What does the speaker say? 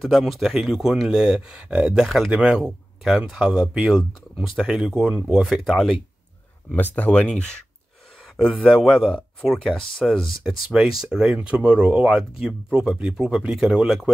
ده مستحيل يكون دخل دماغه. Can't have appealed، مستحيل يكون وافقت عليه، ما استهونيش. The weather forecast says it's space rain tomorrow. اوعى تجيب probably. Probably كان يقول لك.